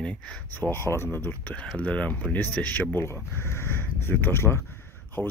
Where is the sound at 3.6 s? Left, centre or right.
Left.